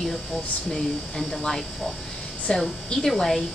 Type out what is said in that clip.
Beautiful, smooth, and delightful. So either way,